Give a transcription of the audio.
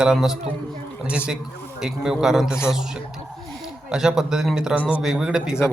नसतो आणि हेच एकमेव कारण त्याचं असू शकते. अशा पद्धतीने मित्रांनो, वेगवेगळे पिकं.